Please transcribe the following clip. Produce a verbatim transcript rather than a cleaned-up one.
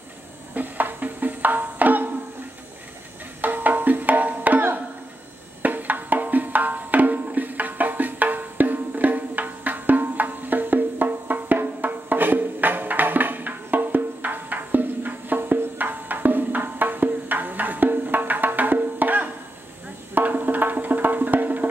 (no speech)